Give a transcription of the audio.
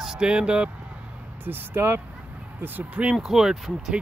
Stand up to stop the Supreme Court from taking.